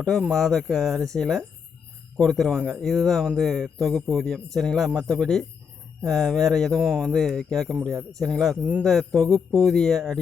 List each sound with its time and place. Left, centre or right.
0.0 s speech: centre
8.5 s speech: centre
8.8 s speech: centre